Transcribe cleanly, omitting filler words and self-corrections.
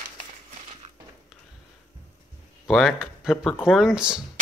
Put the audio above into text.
Black peppercorns.